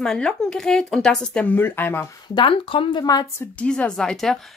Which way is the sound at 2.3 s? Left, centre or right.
Left.